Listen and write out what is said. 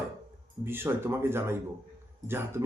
বিষয় তোমাকে জানাইব, যাহা তুমি।